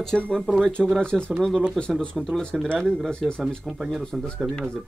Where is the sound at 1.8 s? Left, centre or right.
Centre.